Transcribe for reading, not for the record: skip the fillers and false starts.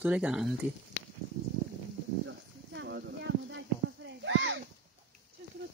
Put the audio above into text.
Eleganti. Andiamo, dai, che fa freddo.